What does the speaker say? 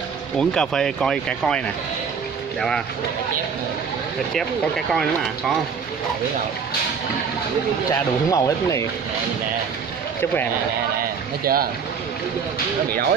Uống cà phê coi cá coi nè. Đẹp à? Cá chép có cá coi nữa mà, có không? Biết rồi. Cha đủ thứ màu hết này. Nè. Chép vàng nè, nè, thấy chưa? Nó bị đói.